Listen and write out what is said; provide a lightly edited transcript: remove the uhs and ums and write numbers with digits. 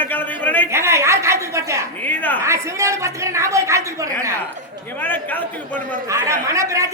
காலத்துக்கு போறே. ஏங்க, யார் கால் தூக்கி போட்ட? நீதான். நான் சிவனாரு பாத்துக்கிறேன், நான் போய் கால் தூக்கி போடுறேன். ஏண்டா, நீ வேற காலத்துக்கு போட மாட்டேன். அட மனப்பிராந்தி.